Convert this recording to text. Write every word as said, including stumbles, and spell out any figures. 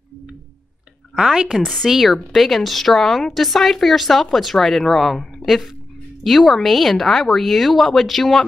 I can see you're big and strong. Decide for yourself what's right and wrong. If you were me and I were you, what would you want